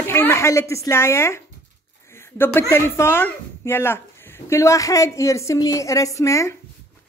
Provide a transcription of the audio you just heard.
الحين محل التسلاية. ضب التليفون، يلا كل واحد يرسم لي رسمة.